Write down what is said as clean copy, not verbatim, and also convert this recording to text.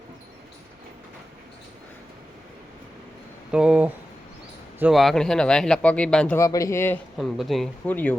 તો જો આગળ છે ને વાહેલા પગે બાંધવા પડી છે એમ બધું પૂર્યું.